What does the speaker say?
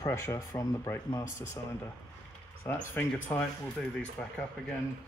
Pressure from the brake master cylinder. So that's finger tight. We'll do these back up again.